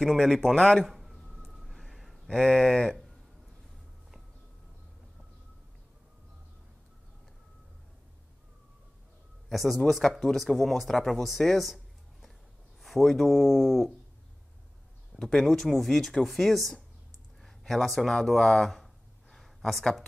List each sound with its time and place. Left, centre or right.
0.0 s speech: centre
0.8 s a sound: centre
2.3 s speech: centre
9.5 s speech: centre
15.1 s speech: centre
19.3 s a sound: centre